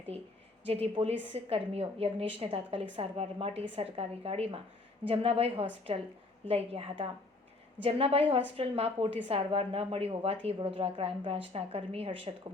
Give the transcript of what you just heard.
હતી, જેથી પોલીસ કર્મીઓ યજ્ઞેશને તાત્કાલિક સારવાર માટે સરકારી ગાડીમાં જમનાબાઈ હોસ્પિટલ લઈ ગયા હતા. જમનાબાઈ હોસ્પિટલમાં પૂરતી સારવાર ન મળી હોવાથી વડોદરા ક્રાઇમ બ્રાન્ચના કર્મી હર્ષદ.